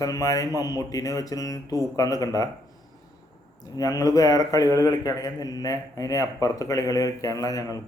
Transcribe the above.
സൽമാനെയും മമ്മൂട്ടീനെയും വെച്ച് തൂക്കാൻ നിൽക്കണ്ട. ഞങ്ങൾ വേറെ കളികൾ കളിക്കുകയാണെങ്കിൽ നിന്നെ അതിനെ അപ്പുറത്ത് കളികൾ കളിക്കാനുള്ള ഞങ്ങൾ.